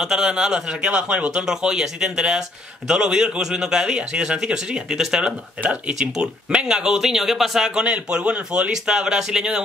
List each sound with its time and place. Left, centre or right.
0.0 s speech: centre
5.2 s speech: right